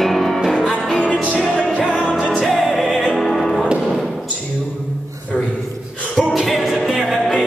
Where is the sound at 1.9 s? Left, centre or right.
Left.